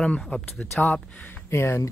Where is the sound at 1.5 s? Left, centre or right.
Left.